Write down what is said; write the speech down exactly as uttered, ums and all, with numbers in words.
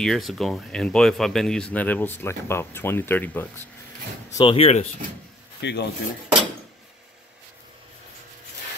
Years ago, and boy, if I've been using that, it was like about twenty, thirty bucks. So here it is. Here you go, Junior.